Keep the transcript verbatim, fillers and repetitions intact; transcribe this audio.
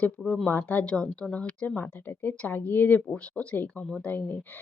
পুরো মাথার যন্ত্রণা হচ্ছে, মাথাটাকে চাগিয়ে যে বসবো সেই ক্ষমতাই নেই।